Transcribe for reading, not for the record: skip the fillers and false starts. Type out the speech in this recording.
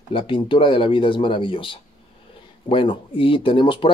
La pintura de la vida es maravillosa. Bueno, y tenemos por